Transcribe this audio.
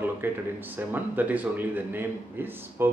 Located in semen, that is only the name is.